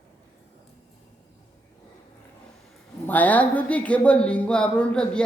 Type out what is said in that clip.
মায়া যদি কেবল লিঙ্গ আবরণটা দিয়ে।